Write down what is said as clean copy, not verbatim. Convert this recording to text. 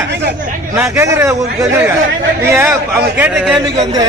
நான் கேக்குற நீங்க அவங்க கேட்ட கேள்விக்கு வந்து.